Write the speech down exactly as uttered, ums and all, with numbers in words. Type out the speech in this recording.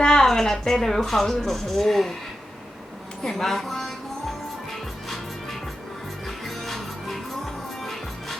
หน้าเวลาเต้นเลยมีความรู้สึกแบบโอ้ เห็นปะ